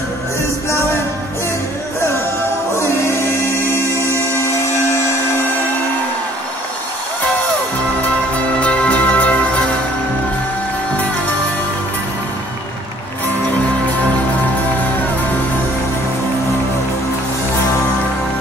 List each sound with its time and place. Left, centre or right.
2.7 s music: left
8.5 s music: centre